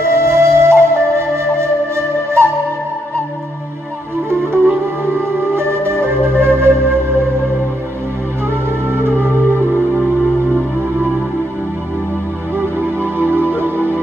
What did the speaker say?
(no speech)